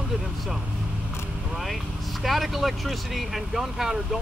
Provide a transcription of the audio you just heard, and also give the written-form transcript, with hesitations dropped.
Himself. All right? Static electricity and gunpowder don't.